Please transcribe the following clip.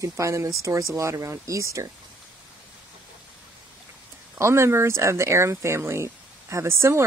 You can find them in stores a lot around Easter. All members of the arum family have a similar